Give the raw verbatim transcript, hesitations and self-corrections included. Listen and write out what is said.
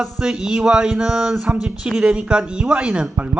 이와이는 삼십칠이 되니까 이와이는 얼마?